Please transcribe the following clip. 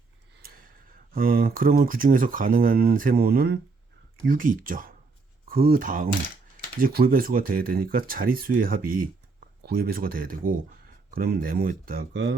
그러면 그 중에서 가능한 세모는 6이 있죠. 그 다음 이제 9의 배수가 돼야 되니까 자릿수의 합이 9의 배수가 돼야 되고, 그러면 네모에다가